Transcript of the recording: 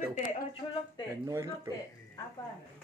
Nawi lutuk.